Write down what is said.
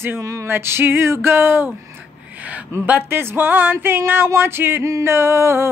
Soon let you go. But there's one thing I want you to know.